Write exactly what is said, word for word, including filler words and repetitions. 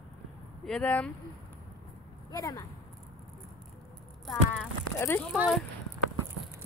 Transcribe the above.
Jedem. Jedeme. Tak. Rychle.